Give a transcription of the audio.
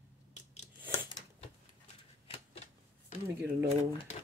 Let me get another one.